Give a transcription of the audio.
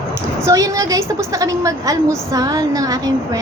So, yun nga guys, tapos na kaming mag-almusal ng aking friend.